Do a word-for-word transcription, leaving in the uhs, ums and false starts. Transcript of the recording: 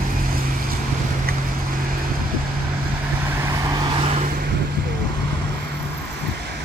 (no speech)